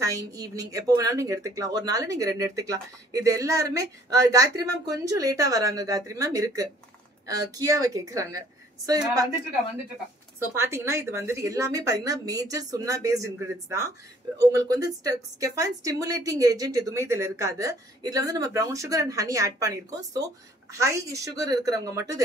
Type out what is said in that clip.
Time, evening எப்போ வேணாலும் நீங்க எடுத்துக்கலாம். ஒரு நாள் நீங்க ரெண்டு எடுத்துக்கலாம். இது எல்லாருமே காயத்ரி மேம் கொஞ்சம் லேட்டா வராங்க. காயத்ரி மேம் இருக்கு, கியாவை கேக்குறாங்க. சோ வந்துட்டு இருக்கா, வந்துட்டு இருக்கா. சோ பாத்தீங்கன்னா இது வந்துட்டு எல்லாமே பாத்தீங்கன்னா மேஜர் சுன்னா பேஸ்ட் இன்கிரீடியன்ஸ் தான். உங்களுக்கு வந்து கெஃபைன் ஸ்டிமுலேட்டிங் ஏஜென்ட் எதுவுமே இதுல இருக்காது. இதுல வந்து நம்ம brown sugar and honey add பண்ணிருக்கோம். So high sugar இருக்கிறவங்க மட்டும்.